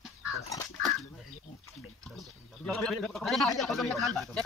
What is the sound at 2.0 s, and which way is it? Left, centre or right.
A man's voice, centre.